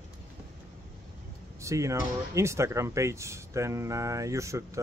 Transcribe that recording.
Seen our Instagram page, then you should.